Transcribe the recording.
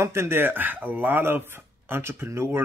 Something that a lot of entrepreneurs